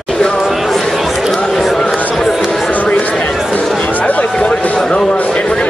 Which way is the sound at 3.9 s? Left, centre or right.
Left.